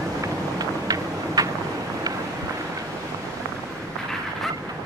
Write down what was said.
(no speech)